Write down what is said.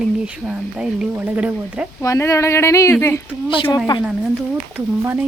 ಲಿಂಗೇಶ್ವರ ಅಂತ ಇಲ್ಲಿ ಒಳಗಡೆ ಹೋದರೆ ವನದೊಳಗಡೆನೆ ಇದೆ. ತುಂಬ ಚೆನ್ನಾಗಿದೆ. ನನಗಂತೂ ತುಂಬಾನೇ.